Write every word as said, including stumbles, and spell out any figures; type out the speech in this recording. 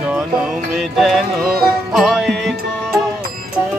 জনমে যেন হয় গো।